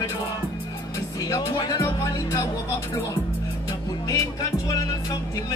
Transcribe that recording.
Me see you pour your love and it a overflow. You put me in control and something.